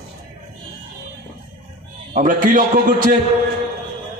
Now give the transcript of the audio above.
আমরা কি লক্ষ্য করছি?